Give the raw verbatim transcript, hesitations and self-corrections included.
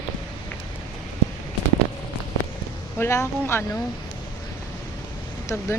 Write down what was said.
Wala akong ano. Tawag doon.